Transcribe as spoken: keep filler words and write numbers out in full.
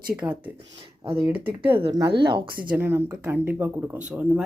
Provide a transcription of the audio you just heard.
காற்று அதை எடுத்துக்கிட்டு அது ஒரு நல்ல ஆக்சிஜனை நமக்கு கண்டிப்பாக கொடுக்கும். ஸோ அந்த மாதிரி.